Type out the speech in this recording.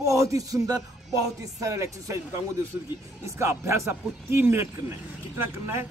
बहुत ही सुंदर, बहुत ही सरल एक्सरसाइज बताऊंगा दोस्तों की। इसका अभ्यास आपको 3 मिनट करना है। कितना करना है?